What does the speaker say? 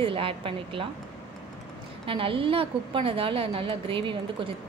இதில் ஆட் பண்ணிக்கலாம். நான் நல்லா குக் பண்ணதால் நல்லா கிரேவி வந்து கொஞ்சம்.